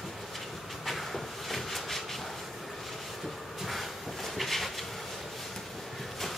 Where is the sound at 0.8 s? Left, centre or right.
Centre.